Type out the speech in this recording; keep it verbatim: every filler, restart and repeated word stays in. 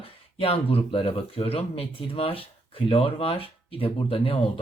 Yan gruplara bakıyorum. Metil var, klor var. Bir de burada ne oldu?